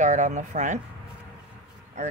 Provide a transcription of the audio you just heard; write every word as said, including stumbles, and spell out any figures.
Start on the front. Or